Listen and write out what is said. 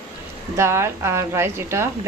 ডাল আর রাইস যেটা।